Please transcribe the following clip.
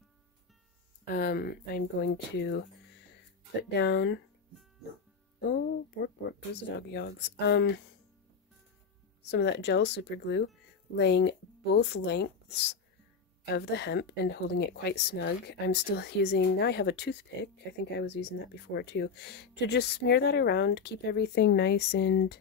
I'm going to put down, oh, bork, bork goes the doggy dogs, some of that gel super glue, laying both lengths of the hemp and holding it quite snug. I'm still using, now I have a toothpick, I think I was using that before too, to just smear that around, keep everything nice and